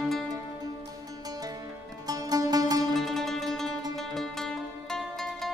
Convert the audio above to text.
(no speech)